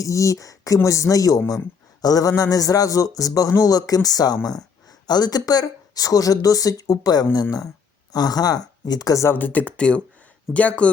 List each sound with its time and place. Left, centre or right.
0.0 s speech: left
5.0 s speech: left
9.3 s speech: left